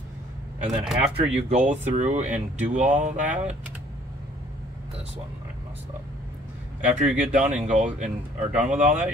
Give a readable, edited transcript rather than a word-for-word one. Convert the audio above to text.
And then after you go through and do all that, this one I messed up. After you get done and go and are done with all that,